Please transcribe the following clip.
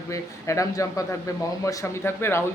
Adam Zampa থাকবে, মোহাম্মদ শামি থাকবে, রাহুল।